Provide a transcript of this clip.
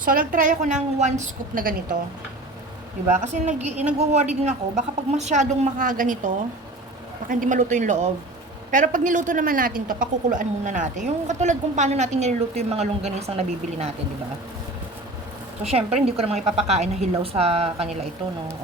So, nag-try ako ng one scoop na ganito. Diba? Kasi nagwo-worry din ako, baka pag masyadong makaganito, baka hindi maluto yung loob. Pero pag niluto naman natin to, pakukuluan muna natin. Yung katulad kung paano natin niluluto yung mga longganisang nabibili natin, di ba? So, syempre, hindi ko naman ipapakain na hilaw sa kanila ito, no?